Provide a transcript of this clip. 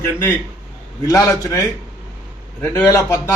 ఎన్ని విల్లాలు వచ్చినాయి? 2014.